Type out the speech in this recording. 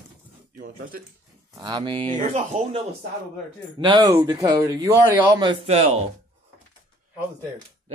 You want to trust it? I mean... There's a whole nother side over there, too. No, Dakota. You already almost fell. How's the stairs?